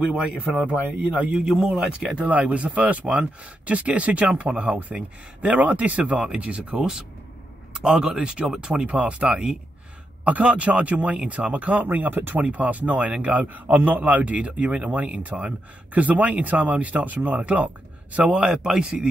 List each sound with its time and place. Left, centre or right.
0.0 s speech: right
1.3 s speech: centre
2.2 s a man's voice: right
6.8 s speech: centre
8.9 s speech: right
10.2 s a man's voice: right
12.4 s a man's voice: right
18.3 s speech: right